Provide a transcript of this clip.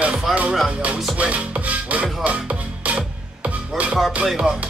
Final round, y'all. We sweat, working hard. Work hard, play hard.